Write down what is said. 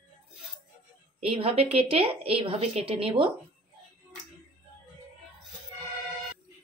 এইভাবে কেটে নেব।